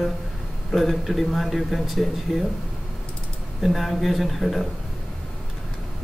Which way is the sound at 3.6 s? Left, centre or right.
Centre.